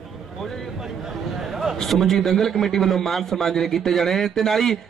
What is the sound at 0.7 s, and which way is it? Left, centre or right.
A man's voice, centre.